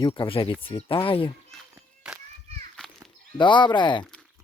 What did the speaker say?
Юка вже відцвітає. Добре.